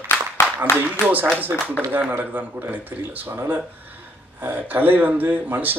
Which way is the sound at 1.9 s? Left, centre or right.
Right.